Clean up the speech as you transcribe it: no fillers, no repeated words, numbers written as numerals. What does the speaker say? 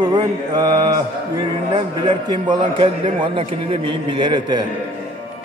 Бүгүн үөрүүнэн билэр киһим буолан кэллим уонна кини да миигин билэр этэ.